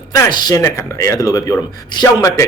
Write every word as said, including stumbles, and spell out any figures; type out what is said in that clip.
သန့်ရှင်းတဲ့ခန္ဓာအဲအဲ့ဒါလိုပဲပြောရမှာဖြောင့်မတ်တဲ့။